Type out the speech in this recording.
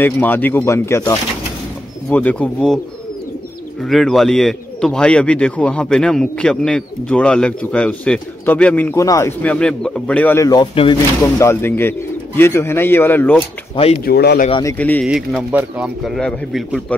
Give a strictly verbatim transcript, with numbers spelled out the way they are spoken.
एक मादी को बंद किया था, वो देखो वो रेड वाली है। तो भाई अभी देखो वहाँ पे ना मुख्य अपने जोड़ा लग चुका है उससे। तो अभी हम इनको ना इसमें अपने बड़े वाले लॉफ्ट में भी इनको हम डाल देंगे। ये जो है ना ये वाला लॉफ्ट भाई जोड़ा लगाने के लिए एक नंबर काम कर रहा है भाई, बिल्कुल।